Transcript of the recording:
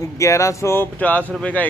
1150 रुपये का।